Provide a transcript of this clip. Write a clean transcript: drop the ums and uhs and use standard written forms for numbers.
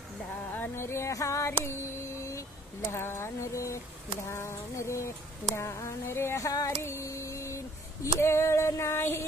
लहान रे हारी, लहान रे, लहान रे, लहान रे हारी, येळ नाही.